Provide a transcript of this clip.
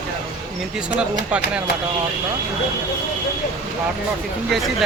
మేము తీసుకున్న రూమ్ పక్కనే అనమాట హోటల్లో టిఫిన్ చేసి.